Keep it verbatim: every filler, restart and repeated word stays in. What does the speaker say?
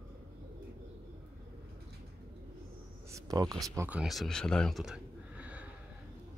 Spoko, spoko, niech sobie siadają tutaj.